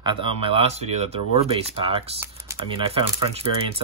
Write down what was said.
on my last video that there were base packs. I mean, I found French variants.